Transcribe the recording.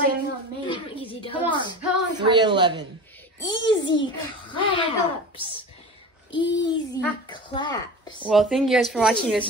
Easy dubs. Come on, come on. 311. Easy claps. Easy claps. Well, thank you guys for watching this.